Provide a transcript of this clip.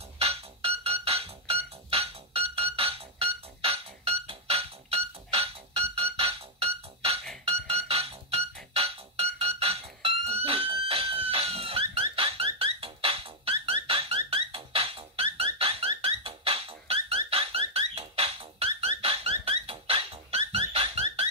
(no speech)